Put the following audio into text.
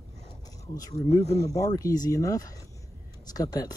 I was removing the bark easy enough. It's got that